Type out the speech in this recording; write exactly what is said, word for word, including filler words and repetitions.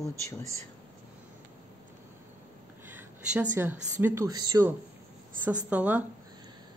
Получилось. Сейчас я смету все со стола.